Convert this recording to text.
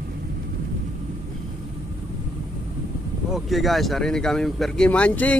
Oke guys, hari ini kami pergi mancing.